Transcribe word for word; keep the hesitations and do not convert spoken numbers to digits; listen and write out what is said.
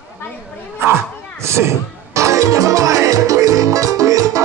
Ah, sí.